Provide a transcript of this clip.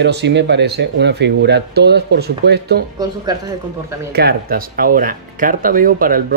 Pero sí me parece una figura. Todas, por supuesto, con sus cartas de comportamiento. Cartas. Ahora, carta veo para el